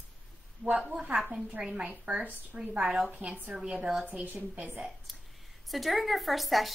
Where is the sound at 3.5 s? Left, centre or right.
Right.